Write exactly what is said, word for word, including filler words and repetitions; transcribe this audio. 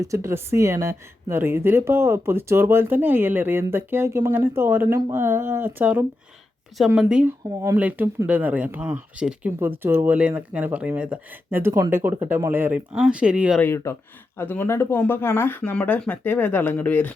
Dress ചെയ്യാണ് എന്ന് പറയും. ഇതിലിപ്പോൾ പൊതിച്ചോറ് പോലെ തന്നെ ആയല്ലേ അറിയാം. എന്തൊക്കെയായിരിക്കുമ്പോൾ അങ്ങനെ തോരനും അച്ചാറും ചമ്മന്തിയും ഓംലെറ്റും ഉണ്ടെന്ന് അറിയാം. അപ്പോൾ ആ ശരിക്കും പൊതിച്ചോറ് പോലെ എന്നൊക്കെ ഇങ്ങനെ പറയും വേദ. ഞാനത് കൊണ്ടുപോയി കൊടുക്കട്ടെ മോളെ അറിയും. ആ ശരി പറയും കേട്ടോ. അതും കൊണ്ടാണ്ട് പോകുമ്പോൾ കാണാം നമ്മുടെ മറ്റേ വേദാളം ഇങ്ങോട്ട് വരും.